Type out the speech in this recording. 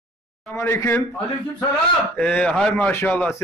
Selamünaleyküm. Aleyküm selam. Hay maşallah.